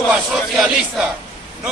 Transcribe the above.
Socialista.